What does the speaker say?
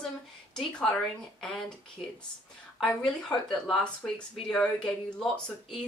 Decluttering and kids. I really hope that last week's video gave you lots of easy